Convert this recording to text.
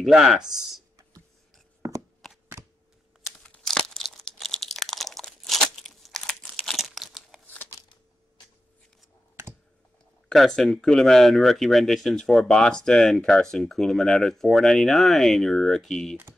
Glass. Carson Kuhlman, rookie renditions for Boston. Carson Kuhlman out at $4.99, rookie.